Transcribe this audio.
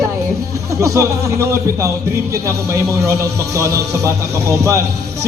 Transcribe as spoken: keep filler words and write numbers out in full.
Life. Gusto, tinuod bitaw, dream gyud nako mahimong Ronald McDonald sa bata pa ko. But